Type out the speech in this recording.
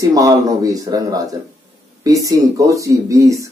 Mahalanobis Rangarajan, PC Cauchy 20।